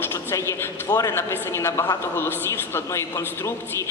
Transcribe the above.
Що це є твори, написані на багато голосів, складної конструкції.